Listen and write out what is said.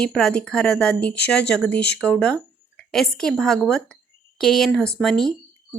ಪ್ರಾಧಿಕಾರದ ಅಧ್ಯಕ್ಷ Jagadish Gowda, SK Bhagwat, KN Hosmani.